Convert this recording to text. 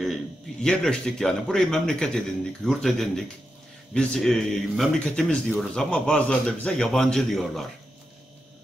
Yerleştik yani. Burayı memleket edindik, yurt edindik. Biz memleketimiz diyoruz ama bazıları da bize yabancı diyorlar.